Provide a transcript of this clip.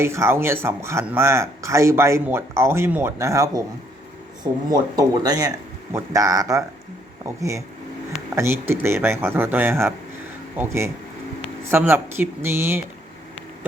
ขาวเงี้ยสำคัญมาก ใครใบหมดเอาให้หมดนะครับผม ผมหมดตูดแล้วเนี่ย หมดดากแล้ว โอเค อันนี้ติดเลทไปขอโทษด้วยนะครับ โอเค สำหรับคลิปนี้